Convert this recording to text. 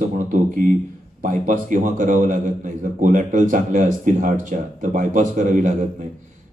म्हणतो की बायपास केव्हा करावं लागत नाही, जर कोलॅटरल चांगल्या असतील हार्टच्या तर बायपास करावी लागत नाही.